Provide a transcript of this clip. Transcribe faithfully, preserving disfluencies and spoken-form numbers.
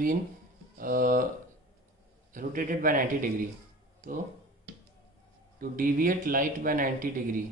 Been rotated by ninety degree. तो to deviate light by ninety degree.